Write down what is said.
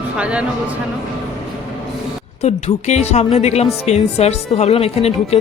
সাজানো গোছানো। তো ঢুকেই সামনে দেখলাম স্পেন্সার্স, তো ভাবলাম এখানে ঢুকে